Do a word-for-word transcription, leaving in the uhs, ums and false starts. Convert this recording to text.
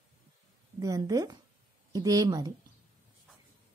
இது வந்து இதே மாதிரி.